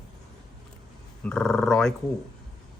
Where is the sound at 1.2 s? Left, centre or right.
Centre.